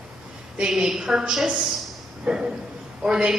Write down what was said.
They may purchase, or they